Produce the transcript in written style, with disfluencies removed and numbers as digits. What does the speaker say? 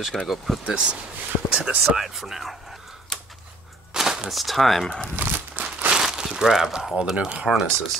Just gonna go put this to the side for now. It's time to grab all the new harnesses.